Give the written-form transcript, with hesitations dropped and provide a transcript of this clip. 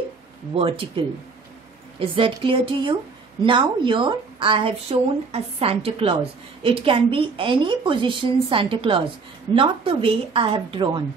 vertical. Is that clear to you? Now here I have shown a Santa Claus. It can be any position Santa Claus, not the way I have drawn.